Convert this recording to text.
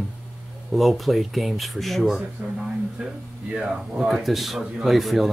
Low played games for sure. 609 too? Yeah. Well, Look at this playfield.